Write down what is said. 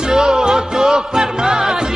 Το φαρμάκι.